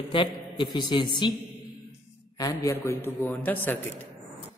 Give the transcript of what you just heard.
That efficiency, and we are going to go on the circuit.